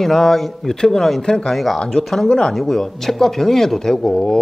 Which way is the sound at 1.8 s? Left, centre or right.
Centre.